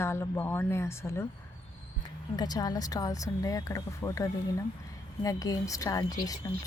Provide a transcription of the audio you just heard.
చాలా బాగున్నాయి అసలు. ఇంకా చాలా స్టాల్స్ ఉండే, అక్కడ ఒక ఫోటో దిగినాం. ఇంకా గేమ్ స్టార్ట్ చేసినాం.